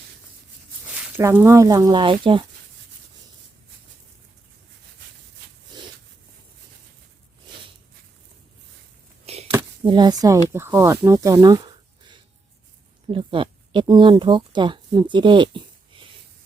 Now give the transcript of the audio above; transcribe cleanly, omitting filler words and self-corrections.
หลังน้อยหลังหลายจ้ะ เวลาใส่ก็ขอดเนาะจ้ะเนาะ แล้วก็เอ็ดเงื่อนทกจ้ะ มันจะได้